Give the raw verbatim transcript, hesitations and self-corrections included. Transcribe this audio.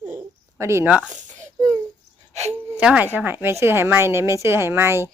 บ่ดินเนาะ เจ้าให้เจ้าให้แม่ชื่อให้ใหม่เนี่ยแม่ชื่อให้ใหม่